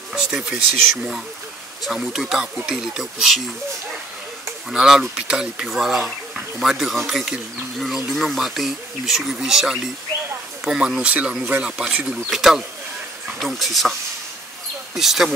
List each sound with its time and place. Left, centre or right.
0.1 s speech: centre
1.9 s speech: centre
4.6 s speech: centre
12.3 s speech: centre
15.0 s speech: centre